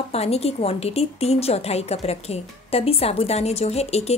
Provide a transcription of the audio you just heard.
पानी की quantity 3/4 cup रखें, तभी साबूदाने जो है एक एक।